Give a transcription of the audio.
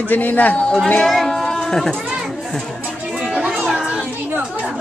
Janina og ni.